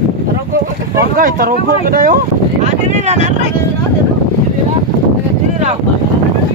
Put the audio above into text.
Tarugo. Okay, tarugo kita yo. Adi rin na naray. Diri ra.